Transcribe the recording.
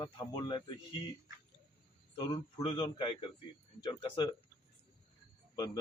थांबवलं नाही तर ही तरुण पुढे जाऊन काय करतील, यांच्यावर कसं बंधन.